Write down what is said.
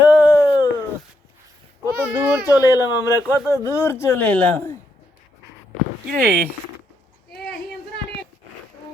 কত দূর চলে এলাম আমরা, কত দূর চলে এলাম। কিরে?